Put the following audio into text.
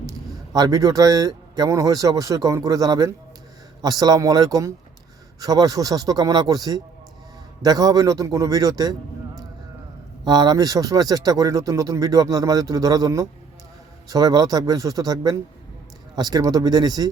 আর ভিডিওটা কেমন হয়েছে অবশ্যই কমেন্ট করে জানাবেন। আসসালামু আলাইকুম, সবার সুস্বাস্থ্য কামনা করছি। দেখা হবে নতুন কোনো ভিডিওতে। আর আমি সবসময় চেষ্টা করি নতুন নতুন ভিডিও আপনাদের মাঝে তুলে ধরার জন্য। সবাই ভালো থাকবেন, সুস্থ থাকবেন। আজকের মতো বিদায় নিচ্ছি।